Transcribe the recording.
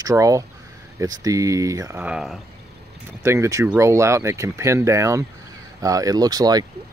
Straw. It's the thing that you roll out and it can pin down. It looks like